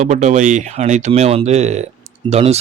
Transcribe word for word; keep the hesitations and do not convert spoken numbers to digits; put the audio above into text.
சொல்லப்பட்டவை அனைத்துமே வந்து தனுசு.